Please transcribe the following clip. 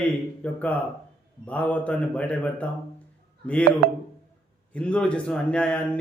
యొక్క భాగవతాన్ని బయట పెడతాం. మీరు హిందువులు చేసిన అన్యాయాన్ని.